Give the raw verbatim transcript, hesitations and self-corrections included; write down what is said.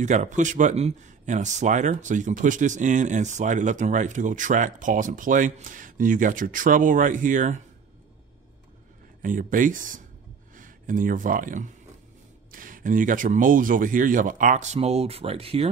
You've got a push button and a slider, so you can push this in and slide it left and right to go track, pause, and play. Then you got your treble right here, and your bass, and then your volume. And then you got your modes over here. You have an aux mode right here.